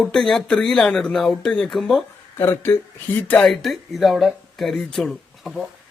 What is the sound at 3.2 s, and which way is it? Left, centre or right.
Speech, centre.